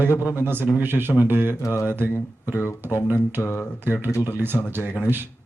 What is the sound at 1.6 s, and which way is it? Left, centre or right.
Mantra, left.